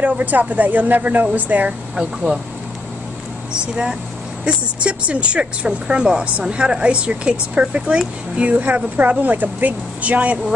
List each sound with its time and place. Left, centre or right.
0.0 s a woman's voice: right
2.0 s speech: centre
3.5 s a woman's voice: centre